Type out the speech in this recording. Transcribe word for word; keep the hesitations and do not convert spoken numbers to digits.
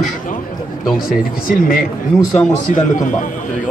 Donc c'est difficile, mais nous sommes aussi dans le combat.